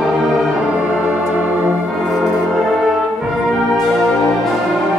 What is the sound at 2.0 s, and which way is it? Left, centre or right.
Music, centre.